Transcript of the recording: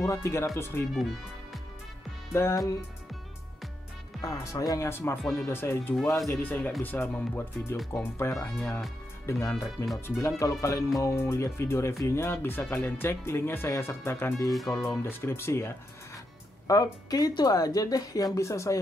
Murah 300.000. Dan sayangnya smartphone udah saya jual, jadi saya nggak bisa membuat video compare hanya dengan Redmi Note 9. Kalau kalian mau lihat video reviewnya bisa kalian cek, linknya saya sertakan di kolom deskripsi ya. Oke, itu aja deh yang bisa saya